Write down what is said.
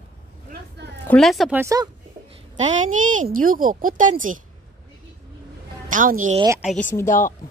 골랐어 벌써? 나는 유고 꽃단지. 아, 예, 알겠습니다.